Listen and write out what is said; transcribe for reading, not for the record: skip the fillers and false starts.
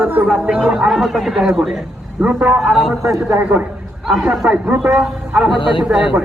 করবো আপনি একটু আরাফাত ভাইয়ের সাথে দেখা করে, দ্রুত আরাফাত ভাইয়ের সাথে দেখা করে। আশরাফ ভাই দ্রুত আরাফাত ভাইয়ের সাথে দেখা করে।